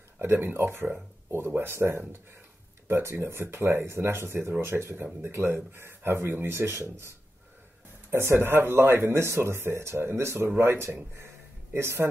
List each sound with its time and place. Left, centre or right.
0.4 s speech: right